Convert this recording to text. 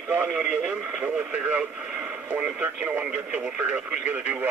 Continuity of him, then we'll figure out when the 1301 gets here, we'll figure out who's going to do what.